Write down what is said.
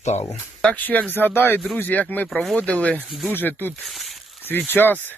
Ставу. Так що, як згадаю, друзі, як ми проводили дуже тут свій час.